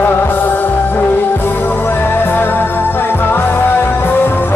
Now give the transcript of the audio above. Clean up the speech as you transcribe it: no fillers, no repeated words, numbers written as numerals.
Vì yêu em ngày mai anh.